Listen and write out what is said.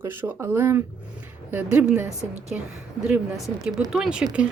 Що, але дрібнесенькі, дрібнесенькі бутончики.